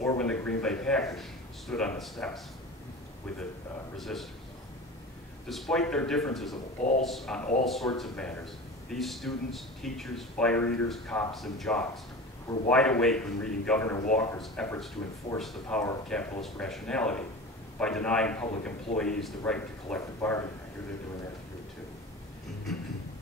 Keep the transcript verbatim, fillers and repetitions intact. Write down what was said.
Or when the Green Bay Packers stood on the steps with the uh, resistors. Despite their differences of all, on all sorts of matters, these students, teachers, fire eaters, cops, and jocks were wide awake when reading Governor Walker's efforts to enforce the power of capitalist rationality by denying public employees the right to collective bargaining. I hear they're doing that here too.